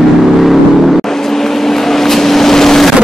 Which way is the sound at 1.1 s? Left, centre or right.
Centre.